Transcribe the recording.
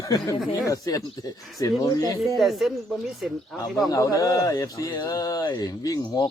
มีแต่เส้น เส้นบ่มี มีแต่เส้น บ่มีเส้น เอา พี่น้อง เบิ่งเอาเด้อ เอฟซีเอ้ย วิ่ง 6